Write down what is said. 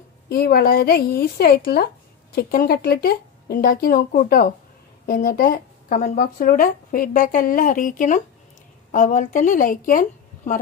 ഈ വളരെ ഈസി ആയിട്ടുള്ള ചിക്കൻ കട്ട്ലറ്റ് ഉണ്ടാക്കി നോക്കൂ കേട്ടോ. എന്നിട്ട് കമൻറ്റ് ബോക്സിലൂടെ ഫീഡ്ബാക്ക് എല്ലാം അറിയിക്കണം. അതുപോലെ തന്നെ ലൈക്ക് ചെയ്യാൻ.